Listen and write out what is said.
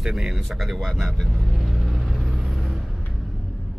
Na yan sa kaliwa natin.